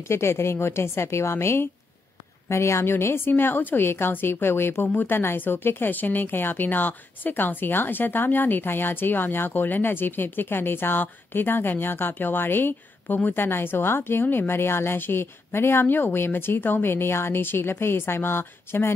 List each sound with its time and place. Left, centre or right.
0.0 s speech: left